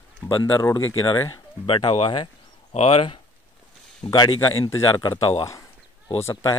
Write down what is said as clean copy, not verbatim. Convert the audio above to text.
बंदर रोड के किनारे बैठा हुआ है और गाड़ी का इंतज़ार करता हुआ। हो सकता है।